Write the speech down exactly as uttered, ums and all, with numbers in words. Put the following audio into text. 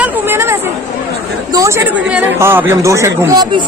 घूमे ना वैसे, दो शेड घूमे ना। हाँ अभी हम दो शेड घूमे।